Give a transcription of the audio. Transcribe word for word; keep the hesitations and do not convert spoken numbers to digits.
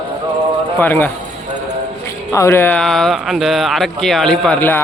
பாருங்கள், அவர் அந்த அரக்கியை அழிப்பார்ல.